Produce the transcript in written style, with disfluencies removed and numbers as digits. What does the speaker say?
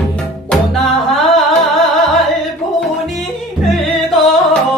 오날 보니 늙어.